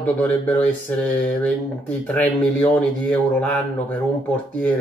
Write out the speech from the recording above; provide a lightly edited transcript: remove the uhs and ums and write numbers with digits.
Dovrebbero essere 23 milioni di euro l'anno per un portiere.